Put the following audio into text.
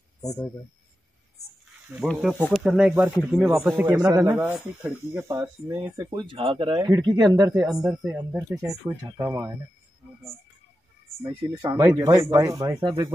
भाई भाई भाई वो उस तरफ फोकस करना एक बार, खिड़की में वापस से कैमरा करना। लगा कि खिड़की के पास में से कोई झांक रहा है। खिड़की के अंदर से, अंदर से, अंदर से शायद कोई झांका वहाँ है ना। मैं इसीलिए शांत हो गया था भाई भाई भाई भाई साहब एक।